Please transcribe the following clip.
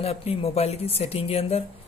अपनी मोबाइल की सेटिंग के अंदर।